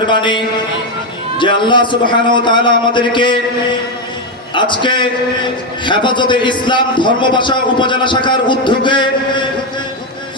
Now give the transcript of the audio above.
মেহেরবানি যে আল্লাহ সুবহানাহু ওয়া তাআলা আমাদেরকে আজকে হেফাজতে ইসলাম ধর্মপাশা উপজেলা শাখার উদ্যোগে।